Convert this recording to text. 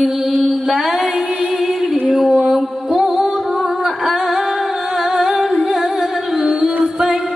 الليل وقرآن الفجر.